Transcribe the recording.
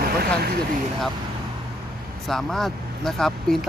ค่อนข้างที่จะดีนะครับ สามารถนะครับปีน